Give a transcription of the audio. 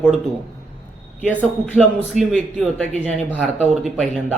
पडतो की असा कुठला मुस्लिम व्यक्ती होता की ज्याने भारतावरती पहिल्यांदा.